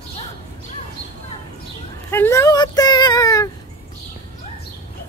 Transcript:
Hello up there!